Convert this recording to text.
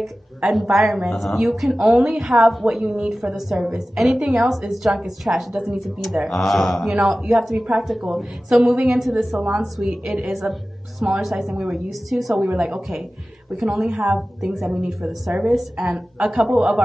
Environment, you can only have what you need for the service. Anything else is junk, is trash. It doesn't need to be there. You know, you have to be practical. So moving into the salon suite, it is a smaller size than we were used to. So we were like, okay, we can only have things that we need for the service, and a couple of our